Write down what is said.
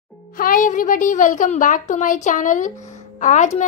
Hi everybody, welcome back to my channel. आज मैं